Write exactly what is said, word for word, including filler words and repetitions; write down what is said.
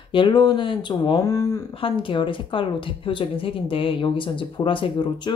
Yellow는 좀 warm한 계열의 색깔로 대표적인 색인데 여기서 이제 보라색으로 쭉.